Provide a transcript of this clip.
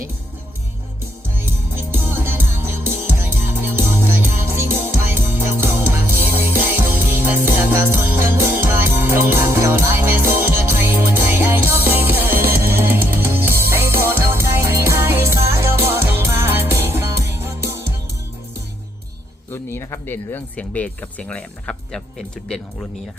รุ่นนี้นะครับเด่นเรื่องเสียงเบสกับเสียงแหลมนะครับ จะเป็นจุดเด่นของรุ่นนี้นะครับ